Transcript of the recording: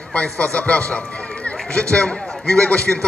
Państwa zapraszam. Życzę miłego świętowania.